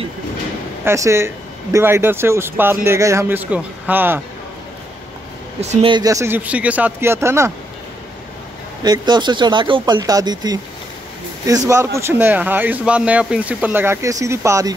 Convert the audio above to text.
ऐसे डिवाइडर से उस पार ले गए हम इसको। हाँ, इसमें जैसे जिप्सी के साथ किया था ना, एक तरफ से चढ़ा के वो पलटा दी थी। इस बार कुछ नया, हाँ इस बार नया प्रिंसिपल लगा के सीधी पार ही।